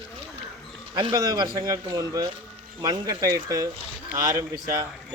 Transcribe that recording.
50 വർഷങ്ങൾക്ക് മുൻപ് മൺകട്ടയിട്ട് ആരംഭിച്ച.